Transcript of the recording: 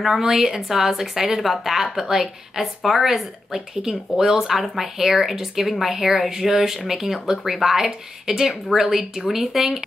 Normally, and so I was excited about that. But like as far as like taking oils out of my hair and just giving my hair a zhuzh and making it look revived, it didn't really do anything.